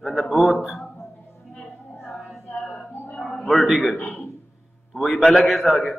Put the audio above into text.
When the both vertical, तो वो ये पहला केस आ गया।